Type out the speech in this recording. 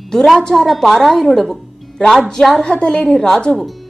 దురాచార పారాయణుడవు, రాజ్యార్హత లేని రాజువు.